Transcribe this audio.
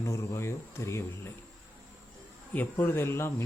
500 ரூபாயோ தெரியவில்லை. எப்பொழுதெல்லாம்.